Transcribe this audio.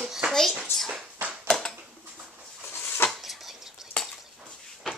Plate. Get a plate, get a plate, get a plate.